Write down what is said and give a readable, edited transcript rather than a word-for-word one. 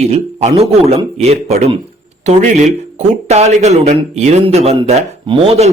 அனுகூலம் ஏற்படும். தொழிலில் கூட்டாளிகளுடன் இருந்து வந்த மோதல்.